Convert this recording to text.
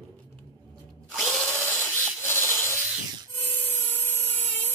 (no speech)